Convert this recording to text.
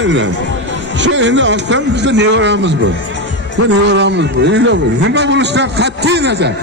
Shu endi Oston bizni nevaramiz bu. Bu nevaramiz bu. Endi nima bo'lishidan qat'iy nazar.